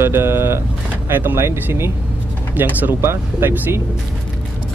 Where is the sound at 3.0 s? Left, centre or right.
Right.